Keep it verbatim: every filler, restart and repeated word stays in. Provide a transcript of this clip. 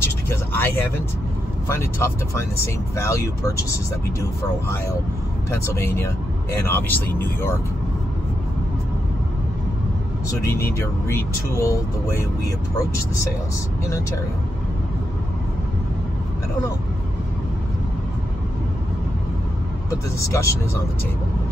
Just because I haven't. I find it tough to find the same value purchases that we do for Ohio, Pennsylvania, and obviously New York. So do you need to retool the way we approach the sales in Ontario? I don't know. But the discussion is on the table.